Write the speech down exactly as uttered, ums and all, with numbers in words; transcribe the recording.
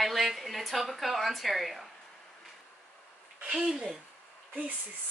I live in Etobicoke, Ontario. Kaylin, this is